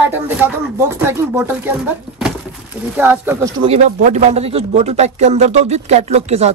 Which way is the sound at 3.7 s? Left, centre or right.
Right.